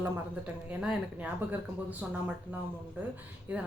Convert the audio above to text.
மறந்துட்டேங்க. ஏன்னா எனக்கு ஞாபகம் இருக்கும்போது சொன்னால் மட்டும்தான் உண்டு. இதை.